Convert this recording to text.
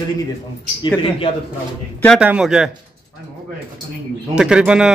नहीं देता हूँ, ये फिर इनकी आदत खराब हो जाएगी। क्या टाइम हो गया है? हो गए, पता नहीं। तकरीबन।